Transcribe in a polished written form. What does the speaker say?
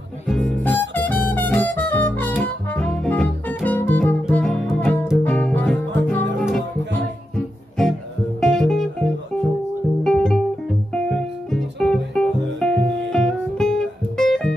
(no speech)